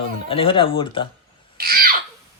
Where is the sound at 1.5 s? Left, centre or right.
Right.